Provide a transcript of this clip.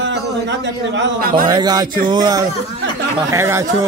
Oiga, chuda. Oiga, chuda.